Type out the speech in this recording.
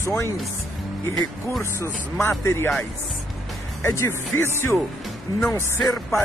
E recursos materiais. É difícil não ser